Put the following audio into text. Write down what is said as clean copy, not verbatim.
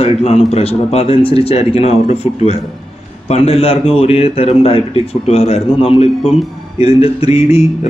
സൈഡിലാണ് പ്രഷർ. അപ്പോൾ അതനുസരിച്ചായിരിക്കണം അവരുടെ ഫുട്വെയർ. പണ്ട് എല്ലാവർക്കും ഒരേ തരം ഡയബറ്റിക് ഫുട്വെയർ ആയിരുന്നു. നമ്മളിപ്പം ഇതിന്റെ 3D.